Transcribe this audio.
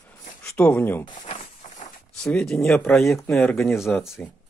Что в нем? Сведения о проектной организации.